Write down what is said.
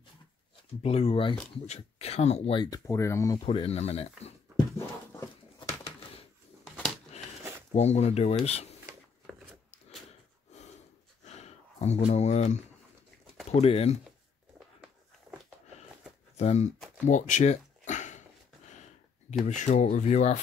Blu-ray, which I cannot wait to put in. I'm going to put it in a minute. What I'm going to do is I'm going to put it in, then watch it, give a short review after.